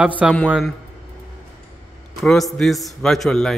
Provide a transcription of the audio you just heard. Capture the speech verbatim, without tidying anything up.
Have someone cross this virtual line.